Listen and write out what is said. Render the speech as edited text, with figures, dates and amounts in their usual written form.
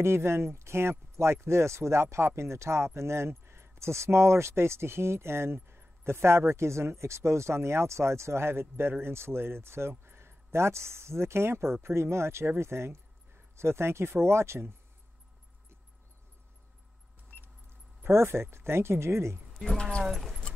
Even camp like this without popping the top, and then it's a smaller space to heat, and the fabric isn't exposed on the outside, so I have it better insulated. So that's the camper, pretty much everything. So thank you for watching. Perfect. Thank you, Judy. Do you want to?